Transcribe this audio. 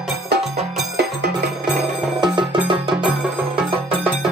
(no speech)